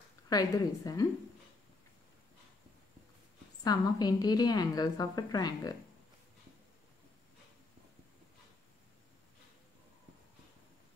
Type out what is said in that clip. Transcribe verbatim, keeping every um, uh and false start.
Write the reason. Sum of interior angles of a triangle.